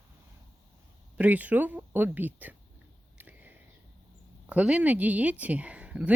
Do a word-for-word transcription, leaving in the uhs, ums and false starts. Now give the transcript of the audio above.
Прийшов обід. Коли на дієті, ви